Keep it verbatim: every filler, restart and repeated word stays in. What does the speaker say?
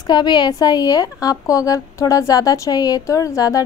इसका भी ऐसा ही है, आपको अगर थोड़ा ज़्यादा चाहिए तो ज़्यादा।